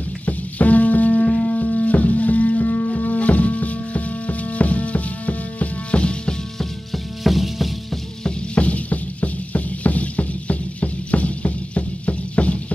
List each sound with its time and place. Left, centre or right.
0.2 s music: left
6.6 s music: centre
8.2 s music: left